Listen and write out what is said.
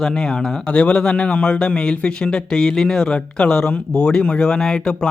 തന്നെയാണ്. അതേപോലെ തന്നെ നമ്മളുടെ മെയിൽ ഫിഷിന്റെ ടെയിലിന് റെഡ് കളറും ബോഡി മുഴുവനായിട്ട്